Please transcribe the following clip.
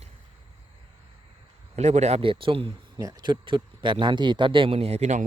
ก็เลยบ่ได้อัปเดตซุ่มเนี่ยชุดแปดนานที่ตัดใหญ่มื้อนี้ให้พี่น้อง